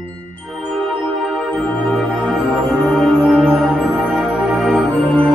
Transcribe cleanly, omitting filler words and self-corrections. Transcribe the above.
(no speech)